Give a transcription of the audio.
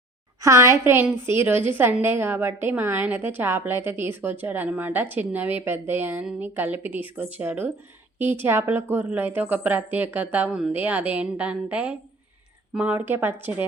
Hi friends, ఈరోజు Sunday కాబట్టి మా ఆయన అయితే చేపలు అయితే తీసుకొచ్చాడు అనమాట. చిన్నవి పెద్దవి అన్నీ కలిపి తీసుకొచ్చాడు. ఈ చేపల కూరలో అయితే ఒక ప్రత్యేకత ఉంది. అదేంటంటే మామిడికాయ పచ్చడి.